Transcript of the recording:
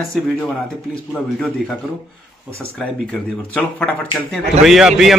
से वीडियो बनाते, प्लीज पूरा वीडियो देखा करो और सब्सक्राइब भी कर दिया करो। चलो फटाफट चलते हैं। तो भैया अभी हम।